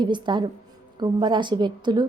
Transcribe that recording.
జీవిస్తారు. కుంభరాశి వ్యక్తులు.